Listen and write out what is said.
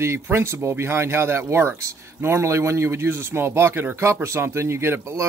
The principle behind how that works. Normally when you would use a small bucket or cup or something, you get it below.